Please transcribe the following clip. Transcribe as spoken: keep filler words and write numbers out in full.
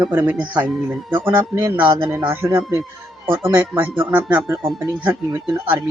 পরে সাইন নেবেন। যখন আপনি না জানে না শুনে আপনি প্রথমে এক মাস যখন আপনি আপনার কোম্পানির সাইন নেবেন, আরবি।